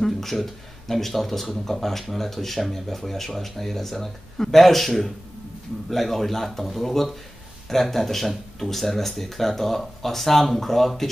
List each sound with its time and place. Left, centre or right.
0.0 s speech: centre